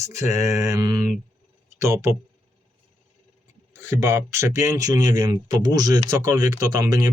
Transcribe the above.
To po chyba przepięciu, nie wiem, po burzy, cokolwiek to tam by nie